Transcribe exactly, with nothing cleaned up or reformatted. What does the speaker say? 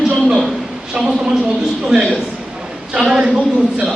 জন্য সমস্ত মানুষ অতিষ্ঠ হয়ে গেছে, চাঁদাবাজি বন্ধ হচ্ছে না।